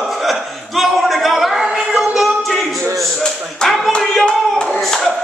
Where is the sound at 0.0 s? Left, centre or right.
Centre.